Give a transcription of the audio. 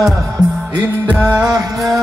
Indahnya.